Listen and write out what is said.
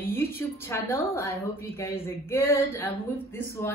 YouTube channel. I hope you guys are good. I'm with this one.